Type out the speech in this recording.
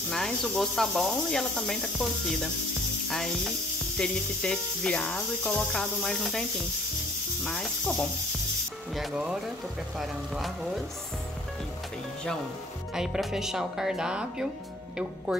Mas o gosto tá bom e ela também tá cozida. Aí teria que ter virado e colocado mais um tempinho. Mas ficou bom. E agora tô preparando o arroz e o feijão. Aí pra fechar o cardápio, eu cortei.